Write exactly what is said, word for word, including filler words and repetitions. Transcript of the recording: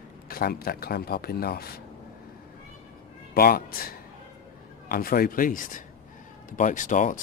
Clamp that clamp up enough. But I'm very pleased. The bike starts.